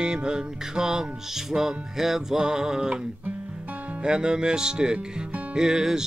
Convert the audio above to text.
Demon comes from heaven, and the mystic is.